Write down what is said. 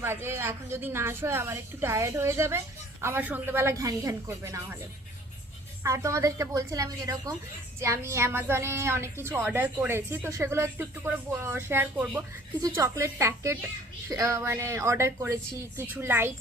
বাজে, এখন যদি না শোয় আবার একটু টায়ার্ড হয়ে যাবে, আবার সন্ধ্যেবেলা ঘ্যান ঘ্যান করবে না হলে। আর তোমাদেরকে বলছিলাম যেরকম যে আমি অ্যামাজনে অনেক কিছু অর্ডার করেছি, তো সেগুলো একটু একটু করে শেয়ার করব। কিছু চকলেট প্যাকেট মানে অর্ডার করেছি, কিছু লাইট।